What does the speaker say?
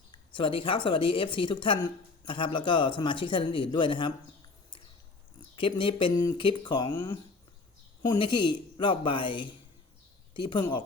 สวัสดีครับ สวัสดี FC ทุกท่านนะครับ แล้วก็สมาชิกท่านอื่นๆด้วยนะครับ คลิปนี้เป็นคลิปของ หุ้นนิกเคอิรอบบ่าย ที่เพิ่งออก